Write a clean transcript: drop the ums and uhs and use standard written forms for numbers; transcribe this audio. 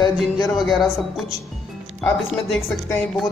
Ginger वगैरह सब कुछ आप इसमें देख सकते हैं। बहुत।